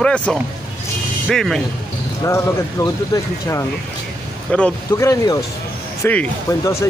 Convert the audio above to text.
Preso. Dime. Lo que tú estás escuchando. Pero, ¿tú crees en Dios? Sí. Pues entonces.